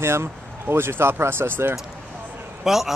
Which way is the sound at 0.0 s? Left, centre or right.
Right.